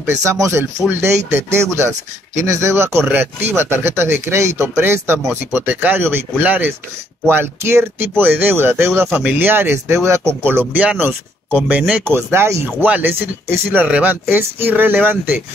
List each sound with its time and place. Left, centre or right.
0.0 s speech: right
7.2 s speech: right
9.1 s speech: right
10.0 s speech: right
10.4 s speech: right
11.9 s speech: right
12.8 s speech: right
13.1 s speech: right
13.8 s speech: centre
14.3 s speech: right